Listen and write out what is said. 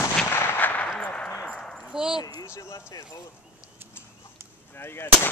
Your left hand. Pull. Yeah, use your left hand. Hold it. Now you got.